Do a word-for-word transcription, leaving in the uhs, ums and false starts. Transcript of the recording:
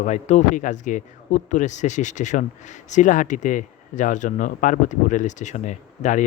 ভাই তৌফিক আজকে উত্তরের শেষ স্টেশন চিলাহাটিতে যাওয়ার জন্য পার্বতীপুর রেল স্টেশনে দাঁড়িয়ে।